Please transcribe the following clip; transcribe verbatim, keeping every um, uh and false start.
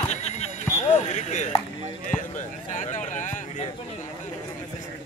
இருக்கு.